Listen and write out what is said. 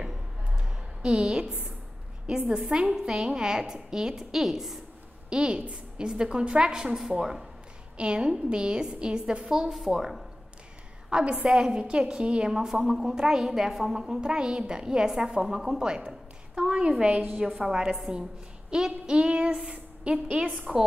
It's is the same thing as it is. It's is the contraction form and this is the full form. Observe que aqui é uma forma contraída, é a forma contraída, e essa é a forma completa. Então, ao invés de eu falar assim, it is cold.